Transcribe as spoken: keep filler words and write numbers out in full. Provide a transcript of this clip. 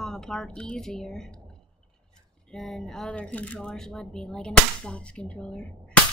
Apart easier than other controllers would be, like an Xbox controller.